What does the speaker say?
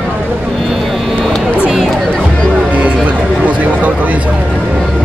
Sí. Y bueno, ¿cómo se llevó a cabo esta audiencia?